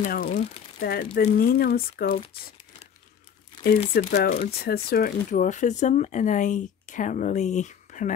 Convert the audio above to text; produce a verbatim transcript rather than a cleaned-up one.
Know that the Nino sculpt is about a certain dwarfism, and I can't really pronounce.